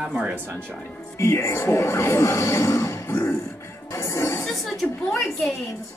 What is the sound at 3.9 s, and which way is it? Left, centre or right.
Music, left.